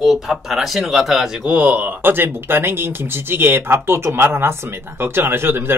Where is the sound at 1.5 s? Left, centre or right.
Right.